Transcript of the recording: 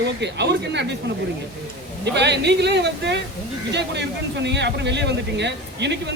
Okay, அவருக்கு என்ன advice பண்ண போறீங்க? இப்ப நீங்களே வந்து விஜய் கூட இருக்குன்னு சொன்னீங்க, அப்புறம் வெளியே வந்துட்டீங்க. இன்னைக்கு வந்து.